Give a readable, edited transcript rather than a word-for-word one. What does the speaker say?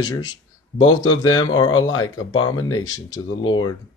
Both of them are alike abomination to the Lord.